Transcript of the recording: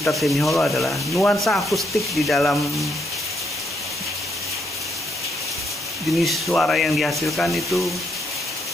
Gitar semi hollow adalah nuansa akustik di dalam jenis suara yang dihasilkan itu.